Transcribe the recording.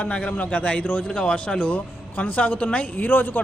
నగరంలో గత 5 రోజులుగా వర్షాలు కొనసాగుతున్నాయి. ఈ రోజు కూడా.